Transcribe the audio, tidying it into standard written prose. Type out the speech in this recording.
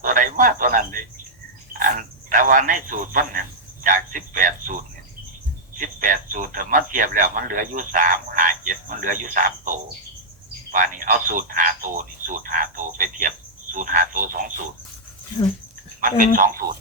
ตัวใดมาตัวนั้นเลย อันแต่ว่าในสูตรมันเนี่ยจาก18สูตรเนี่ย18สูตรแต่มาเทียบแล้วมันเหลืออยู่3 5 7มันเหลืออยู่3ตัว ป่านนี้เอาสูตรหาตัวนี่สูตรหาตัวไปเทียบสูตรหาตัวสองสูตร มันเป็นสองสูตร